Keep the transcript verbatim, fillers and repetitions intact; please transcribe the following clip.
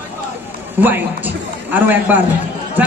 White আরো একবার।